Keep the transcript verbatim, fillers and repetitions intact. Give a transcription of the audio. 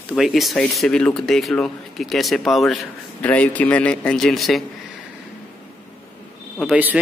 तो भाई इस साइड से भी लुक देख लो कि कैसे पावर ड्राइव की मैंने इंजन से। और भाई।